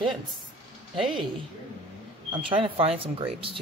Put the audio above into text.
Hey, I'm trying to find some grapes too.